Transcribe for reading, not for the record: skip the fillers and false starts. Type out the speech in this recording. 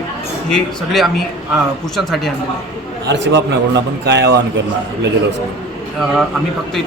हे सगळे आम्ही पुरुषांसाठी आणलेले आहे. आरसी बापनाकडून आपण काय आवाहन करणार आपल्या जिल्ह्यासमोर? आम्ही फक्त.